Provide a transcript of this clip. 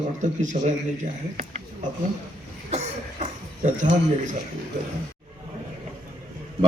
वाटतं की सगळ्यांनी जे आहे आपण श्रद्धांजली.